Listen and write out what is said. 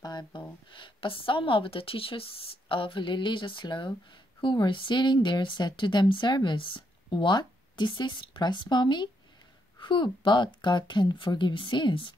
Bible. But some of the teachers of religious law who were sitting there said to themselves, "What? This is blasphemy? Who but God can forgive sins?"